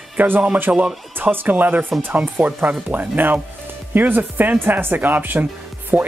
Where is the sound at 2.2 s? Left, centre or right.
Right.